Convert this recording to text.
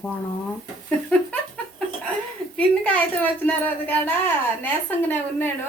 పోను. పిన్ని కాగితం వచ్చిన రోజు కాడ నీరసంగానే ఉన్నాడు.